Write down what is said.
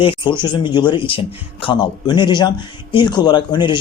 Soru çözüm videoları için kanal önereceğim. İlk olarak önereceğim.